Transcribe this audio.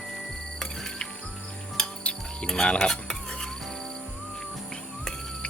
กินมาแล้วครับ